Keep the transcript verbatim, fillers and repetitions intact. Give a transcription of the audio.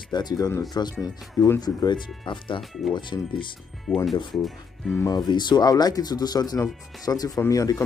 That you don't know. Trust me, you won't regret after watching this wonderful movie. So I would like you to do something of something for me on the comment.